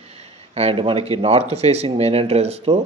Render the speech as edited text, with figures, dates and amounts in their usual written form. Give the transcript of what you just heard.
And మనకి north facing main ఎంట్రన్స్తో.